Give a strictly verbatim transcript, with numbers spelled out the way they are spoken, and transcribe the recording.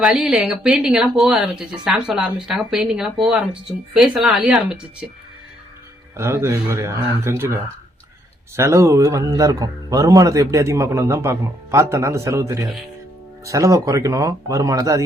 வழியில எங்க பெயிண்டிங் எல்லாம் போக ஆரம்பிச்சிச்சு. ஸ்டாம்ப் சொல்ல ஆரம்பிச்சிட்டாங்க. பெயிண்டிங் எல்லாம் போக ஆரம்பிச்சிச்சு. ஃபேஸ் எல்லாம் அழிய ஆரம்பிச்சிச்சு. அதாவது குளோரியா, உனக்கு தெரிஞ்சுக்கோ, செலவு வந்தா இருக்கும், வருமானத்தை எப்படி அதிகமாக்கணும் தான் பார்க்கணும். பார்த்தோன்னா அந்த செலவு தெரியாது. செலவை குறைக்கணும், வருமானத்தை அதிகம்.